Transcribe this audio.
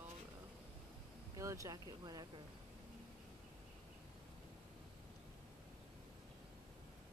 Though. Yellow jacket, whatever.